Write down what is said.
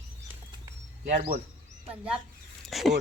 Lead બોલ. પંજાબ.